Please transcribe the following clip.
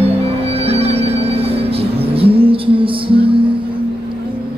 然已在線。